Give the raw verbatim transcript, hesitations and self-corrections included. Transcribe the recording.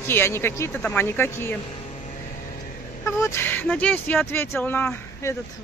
Какие они какие-то там, а никакие. Вот, надеюсь, я ответила на этот.